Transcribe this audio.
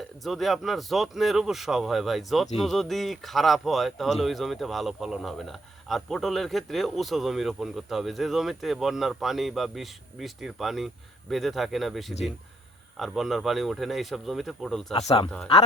যদি আপনার যত্নের উপর সব হয় ভাই, যত্ন যদি খারাপ হয় তাহলে ওই জমিতে ভালো ফলন হবে না। আর পটলের ক্ষেত্রে উঁচু জমি রোপণ করতে হবে, যে জমিতে বন্যার পানি বা বৃষ্টির পানি বেঁধে থাকে না বেশি দিন, আর বন্যার পানি ওঠে না, এইসব জমিতে পটল চাষ করতে হয়। আর।